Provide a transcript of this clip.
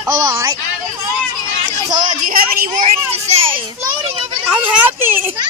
A lot. So, do you have any words to say? I'm happy.